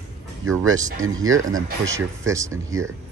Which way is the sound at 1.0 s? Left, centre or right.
Right.